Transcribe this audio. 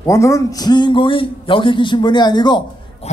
오늘은 주인공이 여기 계신 분이 아니고.